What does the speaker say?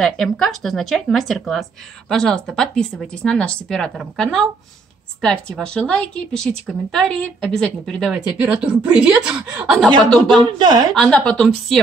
МК, что означает мастер-класс. Пожалуйста, подписывайтесь на наш с оператором канал, ставьте ваши лайки, пишите комментарии, обязательно передавайте оператору привет. Она потом всем.